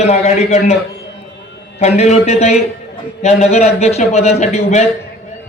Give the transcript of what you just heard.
आघाडीकडनं खंडेलोटेताई या नगराध्यक्ष पदासाठी उभ्या आहेत.